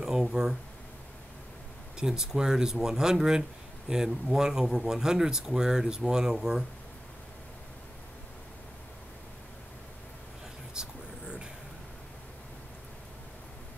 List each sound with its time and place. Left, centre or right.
0.0 s speech: centre
2.0 s speech: centre
10.7 s vehicle: centre